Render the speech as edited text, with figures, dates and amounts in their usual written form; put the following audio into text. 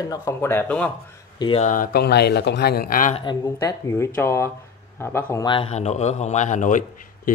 Nó không có đẹp đúng không? Thì con này là con 2000A, em cũng test gửi cho bác Hoàng Mai Hà Nội, ở Hoàng Mai Hà Nội. Thì.